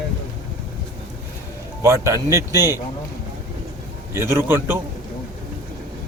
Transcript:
వాటన్నిటినీ ఎదుర్కొంటూ.